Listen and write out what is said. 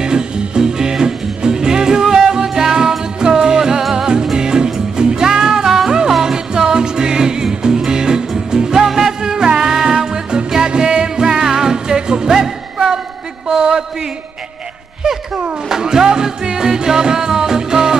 If you ever down the corner, down on a honky tonk street, don't mess around with a cat named Brown. Take a bet from Big Boy Pete. Here comes Trouble's really jumping on the corner.